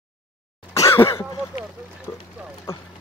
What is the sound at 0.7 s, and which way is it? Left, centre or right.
Cough, left.